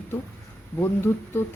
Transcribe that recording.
বন্ধুত্ব।